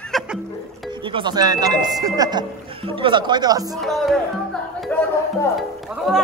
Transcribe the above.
イコさん、それダメです。イコさん超えてます。